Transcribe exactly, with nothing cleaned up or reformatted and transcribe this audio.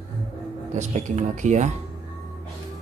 Tes packing lagi ya.